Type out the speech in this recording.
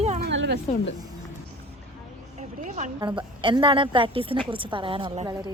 നല്ല രസമുണ്ട്. എന്താണ് പ്രാക്ടീസിനെ കുറിച്ച് പറയാനുള്ളത്?